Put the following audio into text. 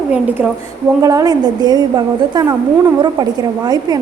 வேண்டிக்கிறோம். உங்களால் இந்த தேவி பாகவதத்தை நான் 3 முறை படிக்கிற வாய்ப்பு.